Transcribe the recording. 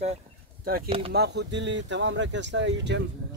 تا که ما خو دل تمام را که استه ای ٹایم.